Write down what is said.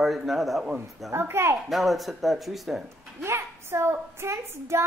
All right, now that one's done. Okay. Now let's hit that tree stand. Yeah, so tent's done.